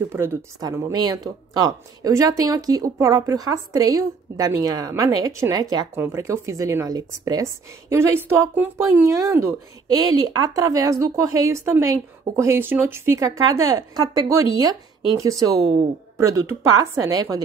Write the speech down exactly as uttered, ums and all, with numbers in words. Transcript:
O produto está no momento. Ó, eu já tenho aqui o próprio rastreio da minha manete, né, que é a compra que eu fiz ali no AliExpress. Eu já estou acompanhando ele através do Correios também. O Correios te notifica cada categoria em que o seu produto passa, né, quando